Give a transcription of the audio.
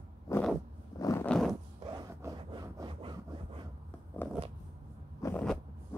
(no speech)